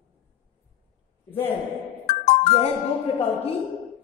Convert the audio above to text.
RAM, यह दो प्रकार की।